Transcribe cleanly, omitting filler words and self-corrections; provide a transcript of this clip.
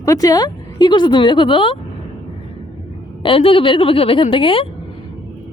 আচ্ছা, কি করছো তুমি? দেখো তো, আমি তোকে বের করবো কিভাবে এখান থেকে?